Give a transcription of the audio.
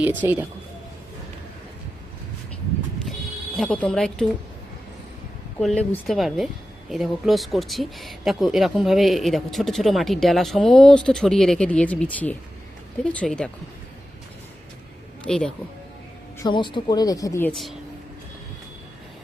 দিয়েছে। এই দেখো, দেখো তোমরা একটু করলে বুঝতে পারবে। এই দেখো ক্লোজ করছি, দেখো এরকমভাবে, এই দেখো ছোট ছোট মাটির ডালা সমস্ত ছড়িয়ে রেখে দিয়েছে বিছিয়ে, ঠিক আছে? এই দেখো, এই দেখো সমস্ত করে রেখে দিয়েছে।